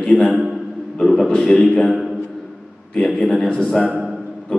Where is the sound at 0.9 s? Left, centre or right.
Centre.